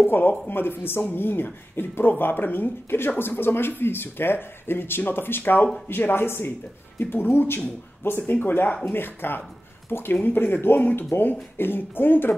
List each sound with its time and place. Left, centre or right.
0.0 s speech: left